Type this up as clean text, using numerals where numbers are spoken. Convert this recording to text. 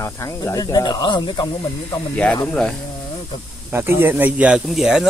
Thắng gửi cho nó đỡ hơn cái công của mình, cái công mình. Dạ đúng rồi. Mà cái này giờ cũng dễ nữa.